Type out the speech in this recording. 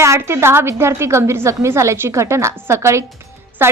8 ते 10 विद्यार्थी गंभीर जखमी झाल्याची घटना सकाळी.